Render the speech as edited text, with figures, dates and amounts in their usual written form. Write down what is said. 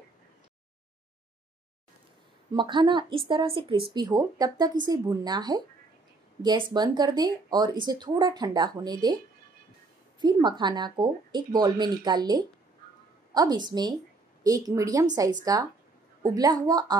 मखाना इस तरह से क्रिस्पी हो तब तक इसे भूनना है। गैस बंद कर दे और इसे थोड़ा ठंडा होने दे। फिर मखाना को एक बाउल में निकाल ले। अब इसमें एक मीडियम साइज का उबला हुआ।